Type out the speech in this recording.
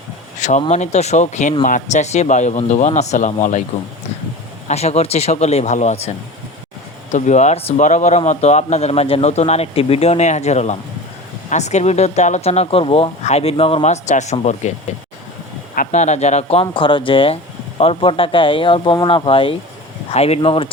সম্মানিত শৌখিন মাছ চাষি ভাই বন্ধুগণ, আসসালামু আলাইকুম। আশা করছি সকলেই ভালো আছেন। তো ভিউয়ার্স, বরাবর মতো আপনাদের মাঝে নতুন আরেকটি ভিডিও নিয়ে হাজির হলাম। আজকের ভিডিওতে আলোচনা করব হাইব্রিড মাগুর মাছ চাষ সম্পর্কে। আপনারা যারা কম খরচে অল্প টাকায় অল্প মুনাফায় হাইব্রিড মাগুর।